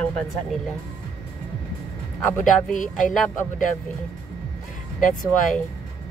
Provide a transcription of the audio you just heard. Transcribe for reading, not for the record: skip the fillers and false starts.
Ng bansa nila. Abu Dhabi, I love Abu Dhabi. That's why.